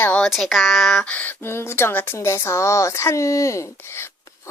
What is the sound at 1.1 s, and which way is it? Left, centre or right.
Speech, left.